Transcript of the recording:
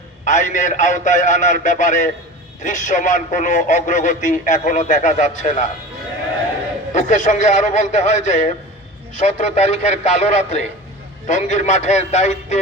আইনের আওতায় আনার ব্যাপারে দৃশ্যমান কোনো অগ্রগতি এখনো দেখা যাচ্ছে না। দুঃখের সঙ্গে আরো বলতে হয় যে 17 তারিখের কালো রাত্রে টঙ্গীর মাঠের দায়িত্বে।